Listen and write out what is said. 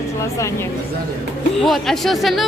Лазанья. Вот, а все остальное.